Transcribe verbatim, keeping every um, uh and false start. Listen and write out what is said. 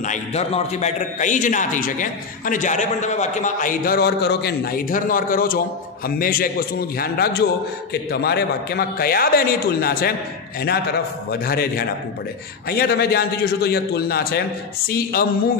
Neither નોરથી better કંઈ જ ના થઈ શકે. અને જ્યારે પણ તમે વાક્યમાં આઈધર ઓર કરો કે નાઈધર નોર કરો છો, હંમેશા એક વસ્તુનું ધ્યાન રાખજો કે તમારે વાક્યમાં કયા બેની તુલના છે એના તરફ વધારે ધ્યાન આપવું પડે. અહીંયા તમે ધ્યાનથી જોશો તો અહીંયા તુલના છે સી અ મૂવી.